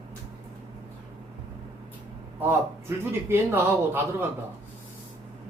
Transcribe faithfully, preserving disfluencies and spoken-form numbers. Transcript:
아, 줄줄이 비엔나 하고 다 들어간다.